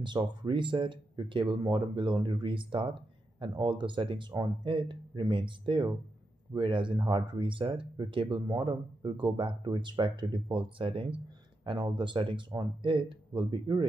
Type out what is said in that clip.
In soft reset, your cable modem will only restart and all the settings on it remains there. Whereas in hard reset, your cable modem will go back to its factory default settings and all the settings on it will be erased.